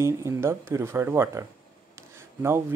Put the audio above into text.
In the purified water. Now.